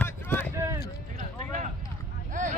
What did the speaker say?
Take it out, take it out.